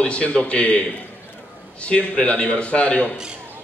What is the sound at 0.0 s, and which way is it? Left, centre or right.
A man's voice, left.